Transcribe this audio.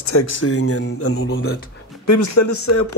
Taxing and all of that. Baby, sihlale.